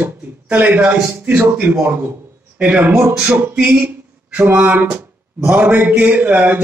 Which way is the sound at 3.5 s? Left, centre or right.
Centre.